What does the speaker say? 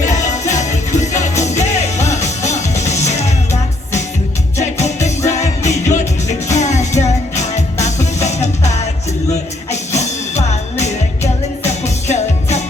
แล้วถ้าเป็นคุณก็คงดี น่ารักสุด ใจผมเต้นแรงไม่หยุด ๆแค่เดินผ่านมาผมก็น้ำตาจะหลุดไอ้ยิ้มหวานเหลือเกินเล่นซะผมเขินแทบ